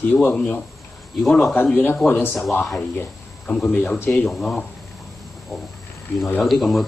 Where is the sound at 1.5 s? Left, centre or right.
Left.